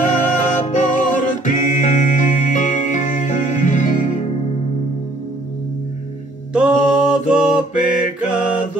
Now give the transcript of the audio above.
Por ti. Todo pecador.